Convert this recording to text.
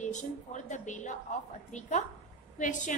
For the Bela of Atri का question.